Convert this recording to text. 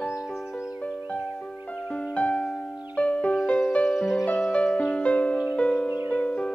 (no speech)